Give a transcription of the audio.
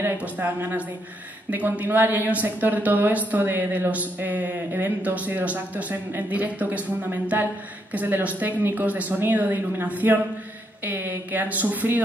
Y pues te dan ganas de continuar. Y hay un sector de todo esto, de los eventos y de los actos en directo, que es fundamental, que es el de los técnicos de sonido, de iluminación, que han sufrido.